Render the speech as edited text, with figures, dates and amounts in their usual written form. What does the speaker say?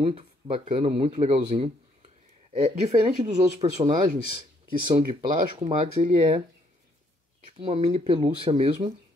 Muito bacana, muito legalzinho. Diferente dos outros personagens que são de plástico, o Max ele é tipo uma mini pelúcia mesmo.